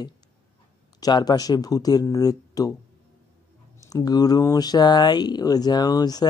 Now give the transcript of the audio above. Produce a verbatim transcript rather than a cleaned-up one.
চারপাশে ভূতের নৃত্য। গুরুমশাই, ওঝামশাই।